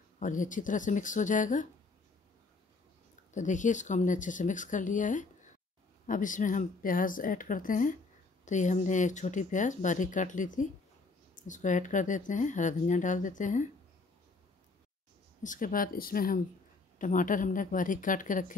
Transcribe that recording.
और ये अच्छी तरह से मिक्स हो जाएगा। तो देखिए इसको हमने अच्छे से मिक्स कर लिया है। अब इसमें हम प्याज ऐड करते हैं। तो ये हमने एक छोटी प्याज बारीक काट ली थी, इसको ऐड कर देते हैं। हरा धनिया डाल देते हैं। इसके बाद इसमें हम टमाटर हमने बारीक काट के रखे।